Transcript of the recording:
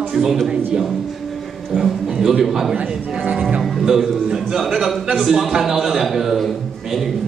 曲风就不一样。对啊，你都流汗了，很热是不是？那个是看到那两个美女。